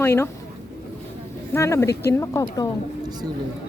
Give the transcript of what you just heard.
อยเนาะ นานแล้วไม่ได้กินมะกอกดอง ซื้อเลย